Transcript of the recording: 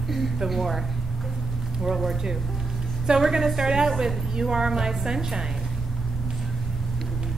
The war, World War II. So we're going to start out with You Are My Sunshine.